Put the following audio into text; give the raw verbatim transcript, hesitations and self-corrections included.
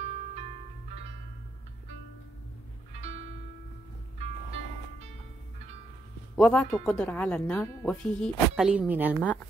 وضعت قدر على النار وفيه القليل من الماء.